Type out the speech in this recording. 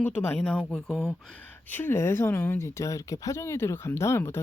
것도 많이 나오고 이거 실내에서는 진짜 이렇게 파종이들을 감당을 못.